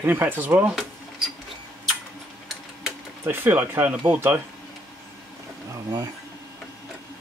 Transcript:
Impact as well. They feel okay on the board though. I don't know.